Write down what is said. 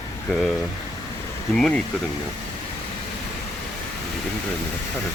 그 뒷문이 있거든요. 인도입니다. 차를.